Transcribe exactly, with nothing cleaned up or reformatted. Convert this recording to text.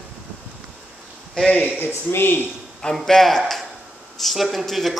Hey, it's me. I'm back. Slipping through the